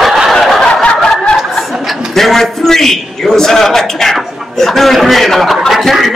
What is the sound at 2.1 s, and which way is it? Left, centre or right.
A man's voice, centre.